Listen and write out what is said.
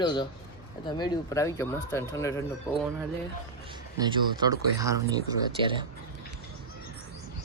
તો મેળી ઉપર આવી ગયો, મસ્ત ઠંડો ઠંડો પવન હાલે ને જો તડકો સારો નીકળ્યો અત્યારે.